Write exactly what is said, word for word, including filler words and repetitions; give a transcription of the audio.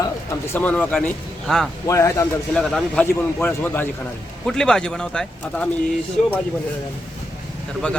आमच्या समन्वयकाने हा. पोळ्या आहेत आमच्या शिल्लक. आम्ही भाजी बनवून पोळ्यासोबत भाजी खाणार आहे. कुठली भाजी बनवताय? आता आम्ही शेवभाजी बनवणार आहे. तर बघा.